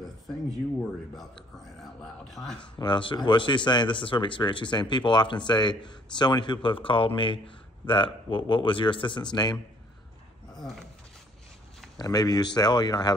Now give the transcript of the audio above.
The things you worry about, for crying out loud, huh? Well, what she's saying, this is from experience. She's saying people often say, so many people have called me that, what was your assistant's name? And maybe you say, oh, you know, I have